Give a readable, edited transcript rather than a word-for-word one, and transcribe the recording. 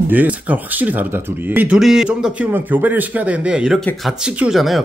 얘 색깔 확실히 다르다 둘이. 이 둘이 좀 더 키우면 교배를 시켜야 되는데 이렇게 같이 키우잖아요.